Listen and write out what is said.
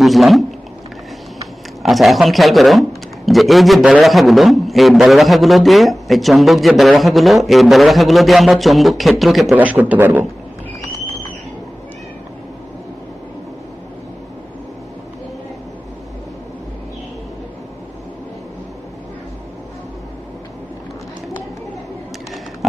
বুঝলাম। আচ্ছা, এখন খেয়াল করো যে এই যে বলরেখাগুলো, এই বলরেখাগুলো দিয়ে, এই চৌম্বক যে বলরেখাগুলো, এই বলরেখাগুলো দিয়ে আমরা চৌম্বক ক্ষেত্রকে প্রকাশ করতে পারবো।